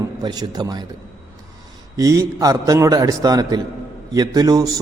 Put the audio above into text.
പരിശുദ്ധമായത്. ഈ അർത്ഥങ്ങളുടെ അടിസ്ഥാനത്തിൽ യത്ലു.